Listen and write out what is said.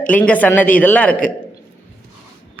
லிங்க சன்னதி இதெல்லாம் இருக்குது.